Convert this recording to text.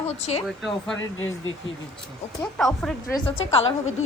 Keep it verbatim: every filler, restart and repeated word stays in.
হচ্ছে একটা অফারের ড্রেস দেখিয়ে দিচ্ছি। ওকে, একটা অফারের ড্রেস আছে, কালার হবে দুই।